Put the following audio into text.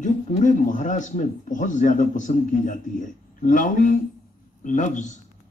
जो पूरे महाराष्ट्र में बहुत ज्यादा पसंद की जाती है। लावणी लफ्ज।